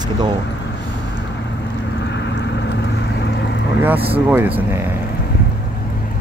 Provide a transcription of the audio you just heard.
けど、これはすごいですね。